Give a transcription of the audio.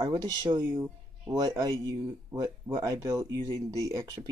I want to show you what I built using the extra